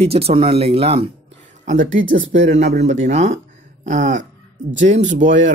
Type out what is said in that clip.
Teacher சொன்னான் இல்லைங்களா, அந்த டீச்சர்ஸ் பேர் என்ன அப்படின்னு பார்த்தீங்கன்னா ஜேம்ஸ் போயர்.